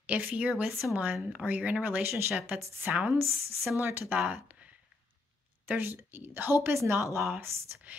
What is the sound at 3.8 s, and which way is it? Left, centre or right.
Speech, right.